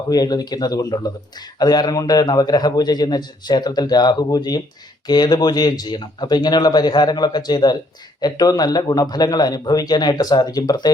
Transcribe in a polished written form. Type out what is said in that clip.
7 നിൽക്കുന്നത് കൊണ്ടുള്ളത്. അത് കാരണം കൊണ്ട് നവഗ്രഹ പൂജ ചെയ്യുന്ന ക്ഷേത്രത്തിൽ രാഹുപൂജയും കേതുപൂജയും ചെയ്യണം. അപ്പോൾ ഇങ്ങനെയുള്ള പരിഹാരങ്ങളൊക്കെ ചെയ്താൽ ഏറ്റവും നല്ല ഗുണഫലങ്ങൾ അനുഭവിക്കാനായിട്ട് സാധിക്കും. പ്രത്യേകിച്ച്.